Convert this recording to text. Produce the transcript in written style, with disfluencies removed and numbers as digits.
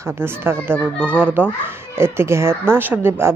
هنستخدم النهاردة اتجاهاتنا عشان نبقى.